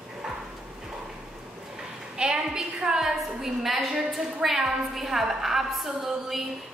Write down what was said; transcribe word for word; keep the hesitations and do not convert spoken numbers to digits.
And because we measured to grams, we have absolutely